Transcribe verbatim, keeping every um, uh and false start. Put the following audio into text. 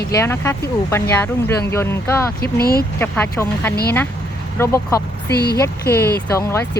อีกแล้วนะคะที่อู่ปัญญารุ่งเรืองยนต์ก็คลิปนี้จะพาชมคันนี้นะ Robocop ซี เอช เค สองร้อยสิบ.